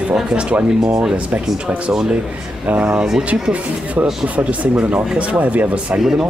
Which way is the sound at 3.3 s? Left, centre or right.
Right.